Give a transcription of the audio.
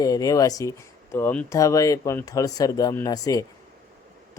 રહેવાસી. તો અમથાભાઈ પણ થળસર ગામના છે.